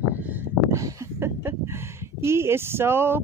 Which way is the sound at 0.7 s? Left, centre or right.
Right.